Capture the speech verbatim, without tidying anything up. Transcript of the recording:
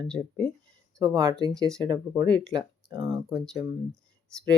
అని చెప్పి. So watering చేసేటప్పుడు కూడా ఇట్లా కొంచెం స్ప్రే.